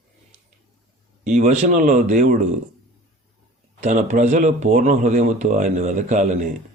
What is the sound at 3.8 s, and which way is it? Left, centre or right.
Speech, right.